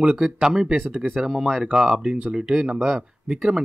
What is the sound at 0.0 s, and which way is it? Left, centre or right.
Speech, centre.